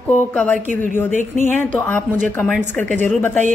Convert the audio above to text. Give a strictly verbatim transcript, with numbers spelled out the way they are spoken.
को कवर की वीडियो देखनी है तो आप मुझे कमेंट्स करके ज़रूर बताइए।